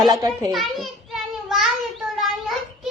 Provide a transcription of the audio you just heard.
झाला का ठेक? पाणी येतो आणि वाघ येतो आणि हत्ती.